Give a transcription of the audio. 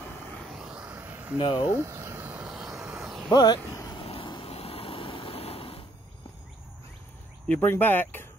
No. But you bring back